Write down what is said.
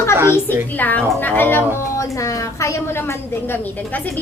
Basic lang na alam mo na kaya mo naman din gamitin. Kasi